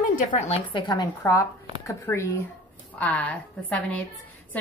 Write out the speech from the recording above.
In different lengths, they come in crop, capri, the 7/8.